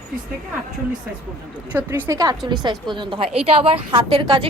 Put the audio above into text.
36 থেকে 48 সাইজ পর্যন্ত। 36 থেকে 48 সাইজ পর্যন্ত হয়। এটা আবার হাতের কাজে।